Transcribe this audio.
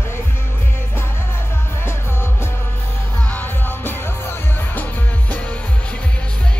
They do is analyze my mental health. I don't give a fuck about myself. She made a straight.